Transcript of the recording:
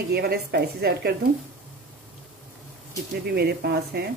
ये वाले spices add कर दूं जितने भी मेरे पास हैं।